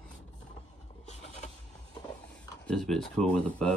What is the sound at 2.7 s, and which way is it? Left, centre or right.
Speech, centre.